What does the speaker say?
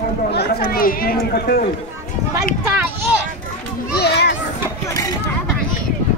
Yes.